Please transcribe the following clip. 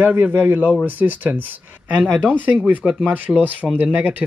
Very, very low resistance. And I don't think we've got much loss from the negative.